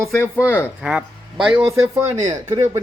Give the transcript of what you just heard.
เซฟเฟอร์ ครับ ไบโอเซฟเฟอร์เนี่ยเขาเรียกเป็น